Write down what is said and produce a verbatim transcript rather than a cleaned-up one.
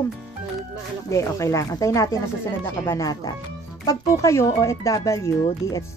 Ma- maano kasi. Hindi, okay lang. Antayin natin ang susunod na kabanata. Pag po kayo, O F W, D H.